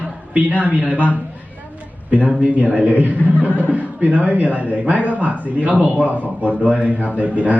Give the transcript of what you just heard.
ปีหน้ามีอะไรบ้าง ปีหน้าไม่มีอะไรเลย ปีหน้าไม่มีอะไรเลย ไม่ก็ฝากซีรีส์ของพวกเราสองคนด้วยนะครับในปีหน้า